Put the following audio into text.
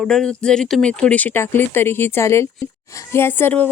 Powder जरी तुम्ही थोडीशी टाकली तरीही चालेल. ह्या सर्व.